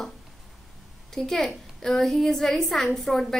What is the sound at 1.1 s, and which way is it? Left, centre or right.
A woman's voice, centre.